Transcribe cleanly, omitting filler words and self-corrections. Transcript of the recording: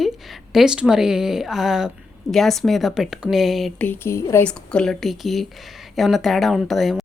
Taste మరి ఆ gas మీద పెట్టుకునే టీకి, రైస్ కుక్కర్లో టీకి ఏమన్నా తేడా ఉంటుందేమో.